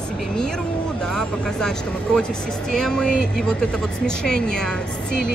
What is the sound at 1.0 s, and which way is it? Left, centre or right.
Speech, centre.